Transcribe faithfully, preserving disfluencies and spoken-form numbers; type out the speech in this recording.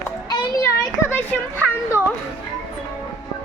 En iyi arkadaşım Pando.